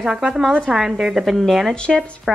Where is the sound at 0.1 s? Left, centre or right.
Centre.